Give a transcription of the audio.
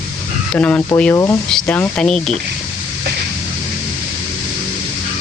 Ito naman po yung isdang tanigi.